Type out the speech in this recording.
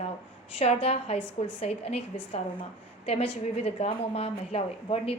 Sharda high school સહિત અનેક વિસ્તારોમાં તેમજ વિવિધ ગામોમાં મહિલાઓએ વડની